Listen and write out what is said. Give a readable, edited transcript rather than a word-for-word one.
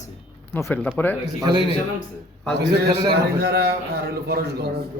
নোফেল, তারপরে খেলেই নেই। আর হলো ফরাশগঞ্জ।